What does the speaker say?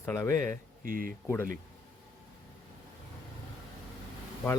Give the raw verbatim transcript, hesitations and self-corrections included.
ಸ್ಥಳವೇ ಈ ಕೂಡಲಿ. ಬಹಳ.